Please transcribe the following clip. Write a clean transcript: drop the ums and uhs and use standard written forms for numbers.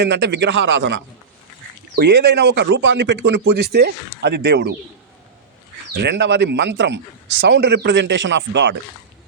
ఏంటంటే విగ్రహారాధన. ఏదైనా ఒక రూపాన్ని పెట్టుకొని పూజిస్తే అది దేవుడు. రెండవది మంత్రం, sound representation of God.